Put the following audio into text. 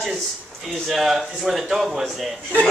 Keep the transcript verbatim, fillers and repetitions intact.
Is, is, uh, is where the dog was there.